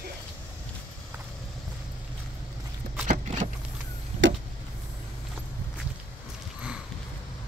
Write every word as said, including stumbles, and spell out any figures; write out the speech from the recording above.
(no speech)